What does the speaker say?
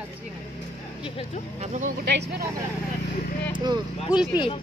के खेल्छु? हाम्रो गाउँको डाइसमै। कुल्पी।